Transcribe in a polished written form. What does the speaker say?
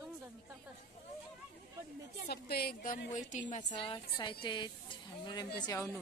सबै एकदम वेटिङमा छ, एक्साइटेड हाम्रो रिम्पोछे आउनु।